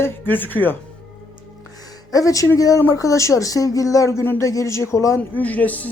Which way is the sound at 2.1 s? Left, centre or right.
Left.